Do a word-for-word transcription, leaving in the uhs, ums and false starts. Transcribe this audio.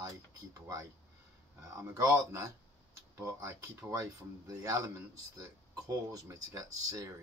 I keep away. Uh, I'm a gardener, but I keep away from the elements that cause me to get serious.